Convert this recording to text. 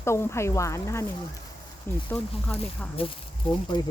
ตรงไผ่หวานนะคะนี่นี่ต้นของเขาเนี่ยค่ะ เดี๋ยวผมไป